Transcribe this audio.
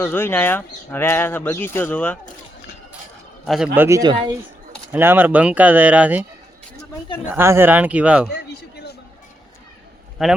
જોઈને આયા, હવે આયા છે બગીચો જોવા. આ છે બગીચો અને અમારા બંકા જયરા છે. આ છે રાણકી વાવ. અને.